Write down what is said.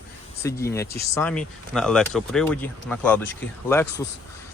Сидіння ті ж самі на електроприводі, накладочки Lexus.